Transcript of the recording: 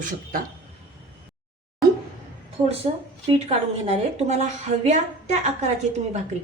शकता. थोडंसं पीठ काढून घेणार आहे. तुम्हाला हव्या त्या आकाराची तुम्ही भाकरी.